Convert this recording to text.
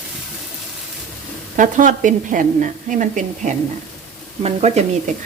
ถ้าทอดเป็นแผ่นนะให้มันเป็นแผ่นนะ มันก็จะมีแต่